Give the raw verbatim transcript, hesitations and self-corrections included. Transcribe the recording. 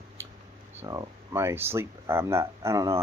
So my sleep, I'm not, I don't know.